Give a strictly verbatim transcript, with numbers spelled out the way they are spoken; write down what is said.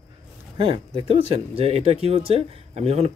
হ্যাঁ, দেখতে পাচ্ছেন যে এটা কি হচ্ছে, আমি যখন